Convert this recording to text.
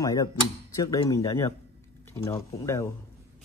Máy đập vịt trước đây mình đã nhập thì nó cũng đều.